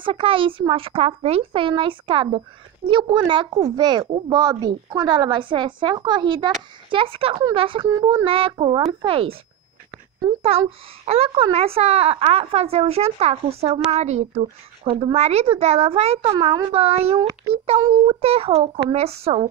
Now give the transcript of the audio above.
A cair e se machucar bem feio na escada. E o boneco vê o Bob. Quando ela vai ser socorrida, Jessica conversa com o boneco. Ela fez. Então, ela começa a fazer o jantar com seu marido. Quando o marido dela vai tomar um banho, então o terror começou.